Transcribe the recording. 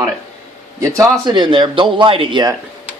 On it. You toss it in there, don't light it yet.